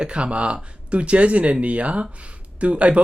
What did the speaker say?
အခါမှာသူကြဲချင်တဲ့နေရာသူအဲ့